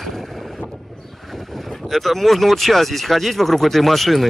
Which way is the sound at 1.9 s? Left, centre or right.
Centre.